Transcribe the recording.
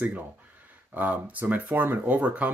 Signal. So metformin overcomes